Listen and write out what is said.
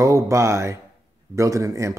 Go by building an empire.